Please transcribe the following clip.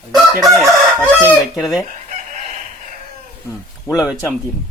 அது வைக்கிறதே first time வைக்கிறதே உள்ளே வச்சு அமுத்திடணும்.